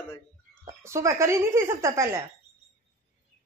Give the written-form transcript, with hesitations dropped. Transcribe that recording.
सुबह करी नहीं थी सबसे पहले।